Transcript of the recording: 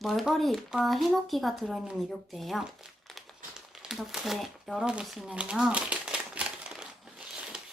멀버리 잎과 히노키가 들어있는 입욕제예요. 이렇게 열어보시면요.